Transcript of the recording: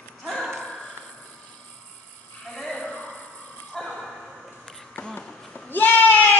Tunnel. Hello. Tunnel. Come on. Yay!